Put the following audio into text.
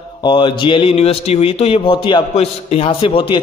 और GLE university हुई, तो ये बहुत ही आपको इस यहाँ से बहुत ही।